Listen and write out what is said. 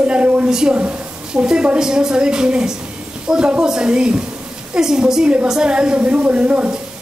De la revolución. Usted parece no saber quién es. Otra cosa le digo. Es imposible pasar al Alto Perú por el norte.